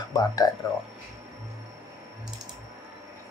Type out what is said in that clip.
បានតែម្ដង។